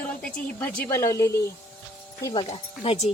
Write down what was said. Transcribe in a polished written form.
त्याची ही भजी बनवलेली आहे. ही बघा भजी.